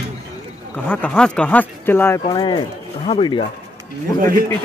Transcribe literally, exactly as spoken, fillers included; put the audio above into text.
कहाँ कहाँ कहाँ चलाए पड़े, कहाँ बैठ गया?